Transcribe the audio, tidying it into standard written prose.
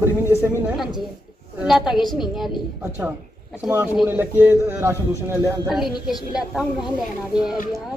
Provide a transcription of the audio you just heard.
म्हीने, इस्सै म्हीने? हां जी, हां जी। लैता किश निं ऐ हाल्ली। अच्छा, समान समून इसलै केह्, राशन रूशन इसलै अंदर ऐ? हाल्ली निं किश बी लैता, हून में लैना ते ऐ ब्याह्।